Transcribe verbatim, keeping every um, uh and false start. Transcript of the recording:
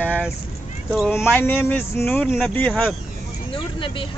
Yes. So my name is Noor Nabi Haq. Noor Nabi.